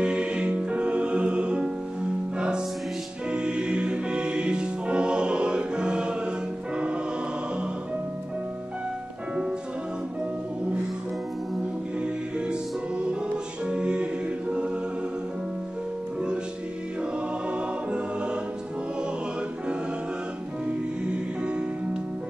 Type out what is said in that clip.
Dass ich dir nicht folgen kann. Guter Mond, du gehst so stille durch die Abendwolken hin.